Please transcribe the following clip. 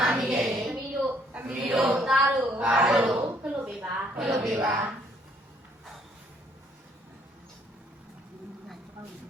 မိခဲ့ရင် သမီးတို့ သမီးတို့ သားတို့ သားတို့ ခွင့်လွှတ်ပေးပါ။ ခွင့်လွှတ်ပေးပါ။